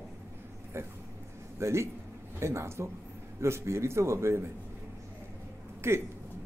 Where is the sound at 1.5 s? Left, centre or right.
Right.